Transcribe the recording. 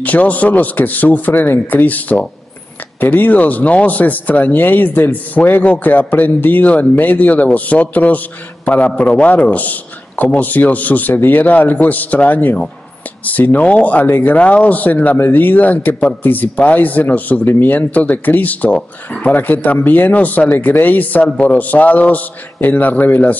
Dichosos los que sufren en Cristo. Queridos, no os extrañéis del fuego que ha prendido en medio de vosotros para probaros, como si os sucediera algo extraño, sino alegraos en la medida en que participáis en los sufrimientos de Cristo, para que también os alegréis alborozados en la revelación.